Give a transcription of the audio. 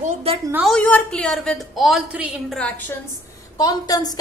Hope that now you are clear with all three interactions: Compton's